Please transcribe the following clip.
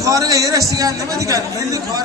Qoriga yarash degan nima degani? Elni.